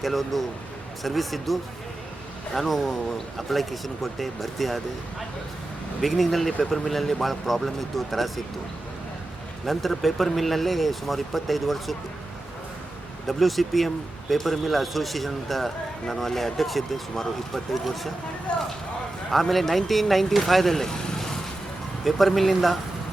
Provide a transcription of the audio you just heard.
ಕೆಲವೊಂದು ಸರ್ವಿಸ್ ಇದ್ದು, ನಾನು ಅಪ್ಲಿಕೇಶನ್ ಕೊಟ್ಟೆ, ಭರ್ತಿ ಆದೆ. ಬಿಗಿನಿಂಗ್ನಲ್ಲಿ ಪೇಪರ್ ಮಿಲ್ನಲ್ಲಿ ಭಾಳ ಪ್ರಾಬ್ಲಮ್ ಇತ್ತು, ತ್ರಾಸಿತ್ತು. ನಂತರ ಪೇಪರ್ ಮಿಲ್ನಲ್ಲೇ ಸುಮಾರು 25 ವರ್ಷ WCPM paper mill association ಅಂತ ನಾನು ಅಲ್ಲೇ ಅಧ್ಯಕ್ಷ ಇದ್ದೆ ಸುಮಾರು 25 ವರ್ಷ. ಆಮೇಲೆ 1995ರಲ್ಲಿ ಪೇಪರ್ ಮಿಲ್ಲಿಂದ.